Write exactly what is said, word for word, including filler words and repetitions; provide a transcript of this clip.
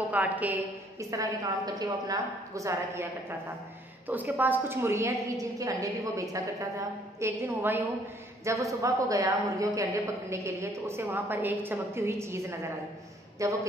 काट के इस तरह के काम करके वो अपना गुजारा किया करता था। तो उसके पास कुछ मुर्गियाँ थी जिनके अंडे भी वो बेचा करता था। एक दिन हुआ यूँ, जब वो सुबह को गया मुर्गियों के अंडे पकड़ने के लिए तो उसे वहाँ पर एक चमकती हुई चीज़ नज़र आई। जब वो।